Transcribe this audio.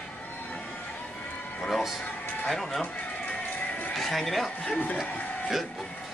What else? I don't know. Just hanging out. Good. Well,